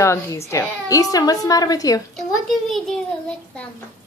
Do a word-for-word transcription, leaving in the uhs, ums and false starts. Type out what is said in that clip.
Doggies do. Easton, what's the matter with you? And what do we do to lick them?